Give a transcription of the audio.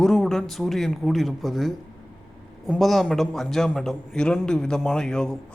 குருவுடன் சூரியன் கூடியிருப்பது 9ஆம் இடம் 5ஆம் இடம் இரண்டு விதமான யோகம்.